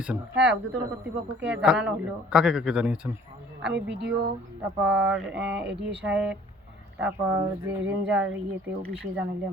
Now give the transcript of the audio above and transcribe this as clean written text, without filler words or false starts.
হ্যাঁ, ঊর্ধ্বতন কর্তৃপক্ষকে জানানো হলো। কাকে কাকে জানিয়েছেন? আমি বিডিও, তারপর এডিও সাহেব, তারপর যে রেঞ্জার ইয়েতে অফিসে জানালাম।